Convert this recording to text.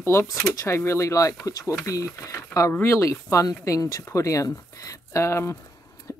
Envelopes, which I really like, which will be a really fun thing to put in.